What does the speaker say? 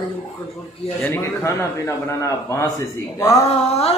को कंट्रोल किया। यानी कि खाना पीना बनाना आप वहाँ से सीख गए। वहाँ।